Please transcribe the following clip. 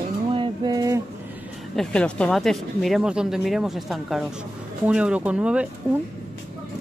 9. Es que los tomates, miremos donde miremos, están caros. 1,09 € un.